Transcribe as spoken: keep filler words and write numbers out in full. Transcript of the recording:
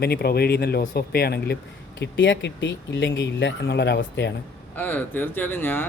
Company provide ചെയ്യുന്ന loss of pay ആണെങ്കിലും കിട്ടിയാൽ കിട്ടി, ഇല്ലെങ്കിൽ ഇല്ല എന്നുള്ളൊരവസ്ഥയാണ്. അതെ, തീർച്ചയായിട്ടും ഞാൻ.